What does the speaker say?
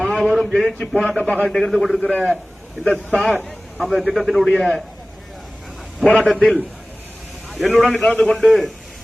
மாபெரும் எழுச்சி போராட்டமாக நிகழ்ந்து கொண்டிருக்கிற இந்த சார் அந்த திட்டத்தினுடைய போராட்டத்தில் என்னுடன் கலந்து கொண்டு.